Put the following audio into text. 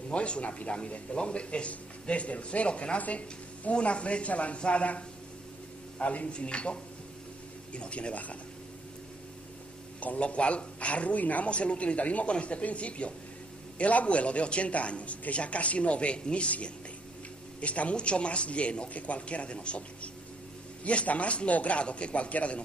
No es una pirámide. El hombre es, desde el cero que nace, una flecha lanzada al infinito y no tiene bajada. Con lo cual arruinamos el utilitarismo con este principio. El abuelo de 80 años, que ya casi no ve ni siente, está mucho más lleno que cualquiera de nosotros. Y está más logrado que cualquiera de nosotros.